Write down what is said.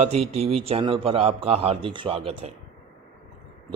साथी TV channel पर आपका हार्दिक स्वागत है।